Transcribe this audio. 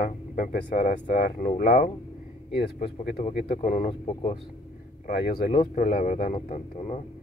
Va a empezar a estar nublado y después poquito a poquito con unos pocos rayos de luz, pero la verdad no tanto, ¿no?